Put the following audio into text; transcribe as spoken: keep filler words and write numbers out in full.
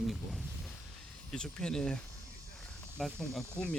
이고 이쪽 편에 낙동강 구미.